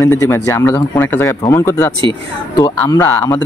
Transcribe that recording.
যে আমরা যখন কোনো একটা জায়গায় ভ্রমণ করতে যাচ্ছি, তো আমরা আমাদের।